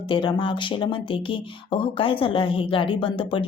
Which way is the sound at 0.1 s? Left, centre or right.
Centre.